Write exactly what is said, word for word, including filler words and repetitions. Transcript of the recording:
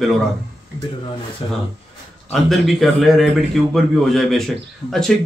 बिलोरान। बिलोरान है। हाँ, अंदर भी कर ले, रैबिट के ऊपर भी हो जाए बेशक। अच्छा।